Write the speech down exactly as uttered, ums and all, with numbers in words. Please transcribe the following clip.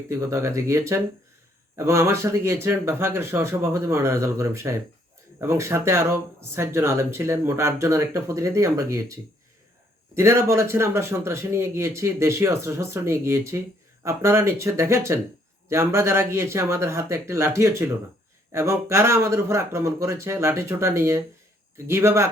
ব্যক্তিগত কাজে গিয়েছেন এবং আমার সাথে গিয়েছিলেন বেফাকের সহসভাপতি মাওলানা রেজাউল করিম সাহেব এবং সাথে আরও ষাটজন আলেম ছিলেন, মোট আটজনের একটা প্রতিনিধি আমরা গিয়েছি। তিনারা বলেছেন আমরা সন্ত্রাসী নিয়ে গিয়েছি, দেশীয় অস্ত্রশস্ত্র নিয়ে গিয়েছি। আপনারা নিশ্চয় দেখেছেন যে আমরা যারা গিয়েছি আমাদের হাতে একটি লাঠিও ছিল না এবং কারা আমাদের উপর আক্রমণ করেছে লাঠি ছোটা নিয়ে কীভাবে।